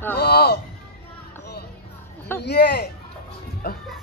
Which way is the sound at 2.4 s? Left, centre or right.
Left.